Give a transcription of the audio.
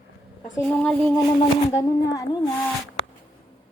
Kasi nungalingan naman yung gano'n na, ano na.